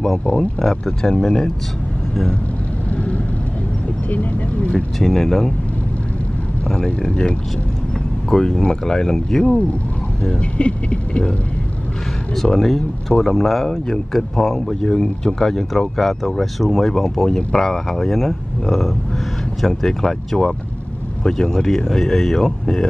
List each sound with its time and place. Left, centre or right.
0.7 s speech: centre
1.1 s speech: centre
2.9 s vehicle: left
4.1 s speech: left
5.0 s speech: centre
6.7 s speech: left
10.2 s speech: left
12.5 s speech: centre